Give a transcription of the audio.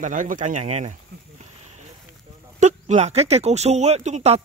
Ta nói với cả nhà nghe nè. Tức là cái cây cao su á, chúng ta.